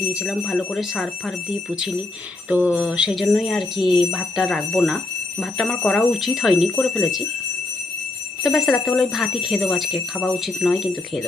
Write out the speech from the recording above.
দিয়েছিলাম, ভালো করে সার্ফ ফার্ফ দিয়ে পুছিনি, তো সেই জন্যই আর কি ভাতটা রাখবো না। ভাতটা আমার করা উচিত হয়নি, করে ফেলেছি। তো ব্যাস রাত্রেবেলায় ভাতই খেয়ে দেবো আজকে, খাওয়া উচিত নয় কিন্তু খেয়ে দেবো।